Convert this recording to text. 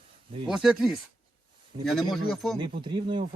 Дивіться. Ось як ліс. Я не можу його оформити. Не потрібно його.